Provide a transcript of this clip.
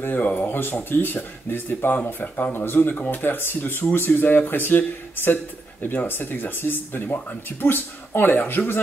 Ressenti. N'hésitez pas à m'en faire part dans la zone de commentaires ci-dessous. Si vous avez apprécié cet exercice, donnez-moi un petit pouce en l'air. Je vous